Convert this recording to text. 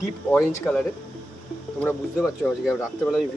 Deep orange কালারের, তোমরা বুঝতে পারছো আজকে রাত্রেবেলা আমি।